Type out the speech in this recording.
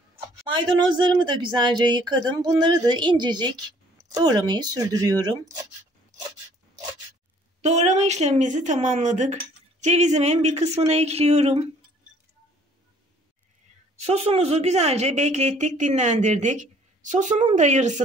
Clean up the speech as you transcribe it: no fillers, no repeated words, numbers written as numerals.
Maydanozlarımı da güzelce yıkadım. Bunları da incecik doğramayı sürdürüyorum. Doğrama işlemimizi tamamladık. Cevizimin bir kısmını ekliyorum. Sosumuzu güzelce beklettik, dinlendirdik. Sosumun da yarısını